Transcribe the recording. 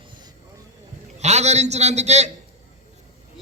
ఆదరించినందుకే.